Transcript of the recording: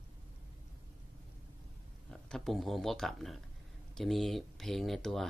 ถ้าปุ่ม Home ก็กลับนะ จะมีเพลงในตัว